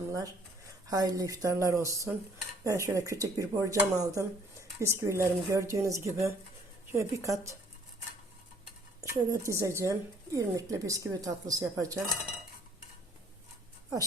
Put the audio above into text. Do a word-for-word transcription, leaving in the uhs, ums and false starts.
Hayırlı iftarlar olsun. Ben şöyle küçük bir borcam aldım. Bisküvilerimi gördüğünüz gibi şöyle bir kat şöyle dizeceğim. İrmikli bisküvi tatlısı yapacağım.